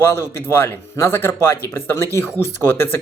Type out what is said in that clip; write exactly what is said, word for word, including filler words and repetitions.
У підвалі. На Закарпатті представники Хустського Т Ц.